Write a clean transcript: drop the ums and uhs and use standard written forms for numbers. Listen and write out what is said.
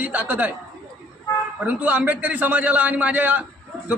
ताकद आहे. परंतु आंबेडकरी समाजाला आणि माझ्या जो